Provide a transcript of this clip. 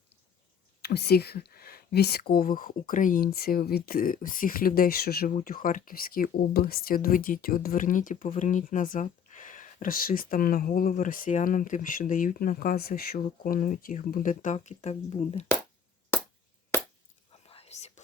Усіх військових українців, від усіх людей, що живуть у Харківській області. Одведіть, одверніть і поверніть назад. Рашистам на голови, росіянам, тим, що дають накази, що виконують їх. Буде так і так буде. Ламаю всі.